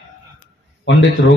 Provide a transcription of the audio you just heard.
Pandit.